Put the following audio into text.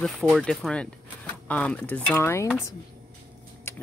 The four different designs.